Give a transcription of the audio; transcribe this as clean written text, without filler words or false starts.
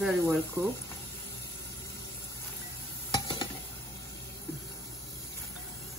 Very well cooked.